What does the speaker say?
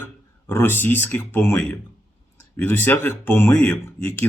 Російських помийок, від усяких помийок, які